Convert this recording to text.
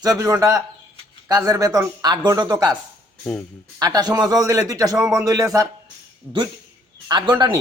24 ঘন্টা কাজের বেতন, 8 ঘন্টা তো কাজ। 8টার সময় জল দিলে 2টার সময় বন্ধ হইলে স্যার 8 ঘন্টা নি।